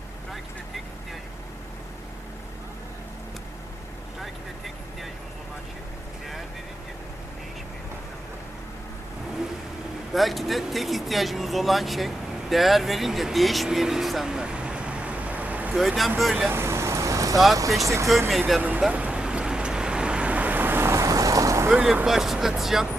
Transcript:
Belki de tek ihtiyacımız olan şey değer verince değişmeyen insanlar. Belki de tek ihtiyacımız olan şey değer verince değişmeyen insanlar. Köyden böyle saat 5'te köy meydanında böyle bir başlık atacağım.